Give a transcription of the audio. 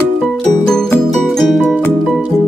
(no speech)